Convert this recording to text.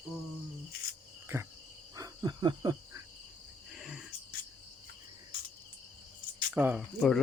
ครับ ก็โปรด